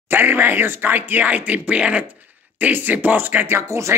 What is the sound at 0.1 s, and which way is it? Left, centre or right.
Speech, right.